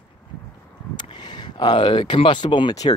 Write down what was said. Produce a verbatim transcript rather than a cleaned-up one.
Uh, combustible material.